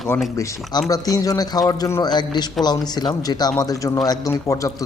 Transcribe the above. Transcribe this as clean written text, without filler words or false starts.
অনেক বেশি। আমরা তিনজনে খাওয়ার জন্য এক ডিশ পোলাও নিছিলাম, যেটা আমাদের জন্য একদমই পর্যাপ্ত।